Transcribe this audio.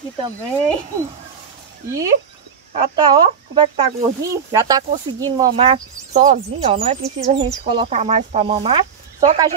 Aqui também. E já tá, ó, como é que tá gordinho? Já tá conseguindo mamar sozinho, ó. Não é preciso a gente colocar mais pra mamar. Só que a gente